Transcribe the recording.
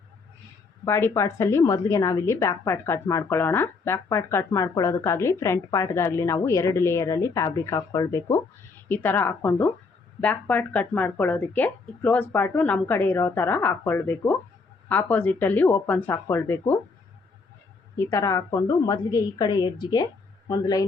Body ಪಾರ್ಟ್ಸಲ್ಲಿ ಮೊದಲಿಗೆ ನಾವಿಲ್ಲಿ back part cut ಮಾಡ್ಕೊಳ್ಳೋಣ. Back part cut ಮಾಡ್ಕೊಳ್ಳೋದಕ್ಕಾಗಲಿ front ಪಾರ್ಟ್ಗಾಗಲಿ ನಾವು ಎರಡು ಲೇಯರಲ್ಲಿ ಫ್ಯಾಬ್ರಿಕ್ ಹಾಕ್ಕೊಳ್ಬೇಕು. ಈ ಥರ ಹಾಕ್ಕೊಂಡು back part cut ಮಾಡ್ಕೊಳ್ಳೋದಕ್ಕೆ ಕ್ಲೋಸ್ ಪಾರ್ಟು ನಮ್ಮ ಕಡೆ ಇರೋ ಥರ ಹಾಕ್ಕೊಳ್ಬೇಕು. ಆಪೋಸಿಟಲ್ಲಿ ಓಪನ್ಸ್ ಹಾಕ್ಕೊಳ್ಬೇಕು. ಈ ಥರ ಹಾಕ್ಕೊಂಡು ಮೊದಲಿಗೆ ಈ ಕಡೆ ಎಡ್ಜ್ಗೆ ಒಂದು ಲೈನ್.